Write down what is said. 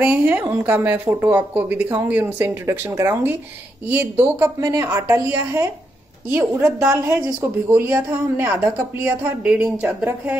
रहे हैं, उनका मैं फोटो आपको अभी दिखाऊंगी, उनसे इंट्रोडक्शन कराऊंगी। ये 2 कप मैंने आटा लिया है। ये उड़द दाल है जिसको भिगो लिया था हमने, आधा कप लिया था। 1.5 इंच अदरक है,